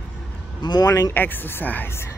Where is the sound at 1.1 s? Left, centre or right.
Left.